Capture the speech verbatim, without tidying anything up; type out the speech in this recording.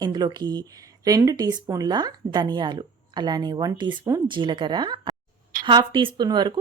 ఇందులోకి రెండు టీ స్పూన్ల ధనియాలు, అలానే one tea spoon జీలకర్ర, half tea spoon వరకు.